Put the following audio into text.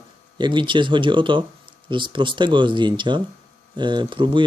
Jak widzicie, chodzi o to, że z prostego zdjęcia próbuję.